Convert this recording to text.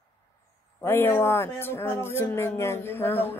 What you want? Meron pa raw yun, Minion. Lima daw.